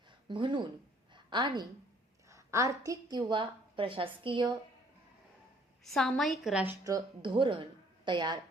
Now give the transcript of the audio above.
म्हणून आणि आर्थिक किंवा प्रशासकीय सामायिक राष्ट्र धोरण तयार.